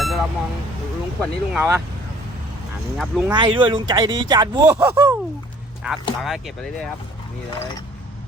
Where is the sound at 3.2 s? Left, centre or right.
Centre.